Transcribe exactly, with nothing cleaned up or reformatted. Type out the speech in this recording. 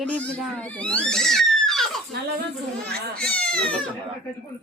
இப்படிதான் ஆகுது. நல்லா தான் தூங்குறா. நல்லா தூங்குறா.